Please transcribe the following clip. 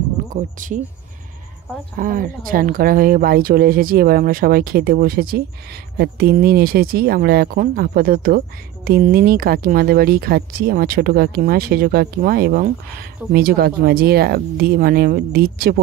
করছি। আর স্নান করা হয়ে বাড়ি চলে এসেছি। এবার আমরা সবাই খেতে বসেছি। আর 3 দিন এসেছি আমরা, এখন আপাতত 3 দিনই কাকিমাদের বাড়িই খাচ্ছি। আমার ছোটো কাকিমা, সেজো কাকিমা এবং মেজো কাকিমা যে মানে দিচ্ছে।